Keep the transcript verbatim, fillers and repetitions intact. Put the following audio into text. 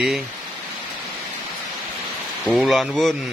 Kula nuwun.